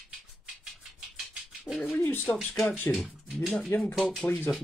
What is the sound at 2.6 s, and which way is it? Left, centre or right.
Speech, left.